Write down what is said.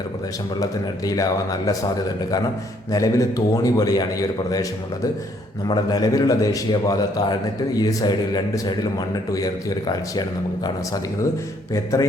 പ്രദേശം വെള്ളത്തിനടിയിലാവാൻ നല്ല സാധ്യതയുണ്ട്. കാരണം നിലവിൽ തോണി പോലെയാണ് ഈ ഒരു പ്രദേശമുള്ളത്. നമ്മുടെ നിലവിലുള്ള ദേശീയപാത താഴ്ന്നിട്ട് ഈ സൈഡിൽ രണ്ട് സൈഡിലും മണ്ണിട്ട് ഉയർത്തിയ ഒരു കാഴ്ചയാണ് നമുക്ക് കാണാൻ സാധിക്കുന്നത്. അപ്പോൾ എത്രയും